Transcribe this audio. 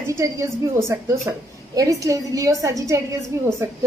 Sagittarius भी हो सकते हो, सॉरी एरिस लियो सैजिटेरियस भी हो सकते।